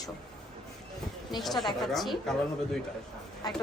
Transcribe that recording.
নেক্সটটা দেখাচ্ছি। কালার হবে দুইটা। একটা।